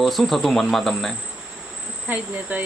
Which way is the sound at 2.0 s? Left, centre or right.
Centre.